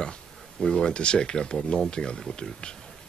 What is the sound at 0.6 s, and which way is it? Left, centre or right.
A man's voice, centre.